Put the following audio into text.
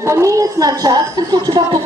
To nie jest na czas, tylko trzeba.